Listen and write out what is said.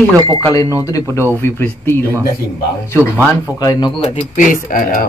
Lah vokal Eno tu daripado Upi Pristi tu mah. Ndak seimbang. Cuman vokal Eno ko agak tipis. Ya.